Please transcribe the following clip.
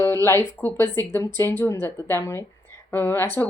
Life खूपच एकदम change होऊन जातं. त्यामुळे अशा.